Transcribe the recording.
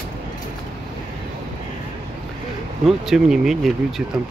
Но, тем не менее, люди там.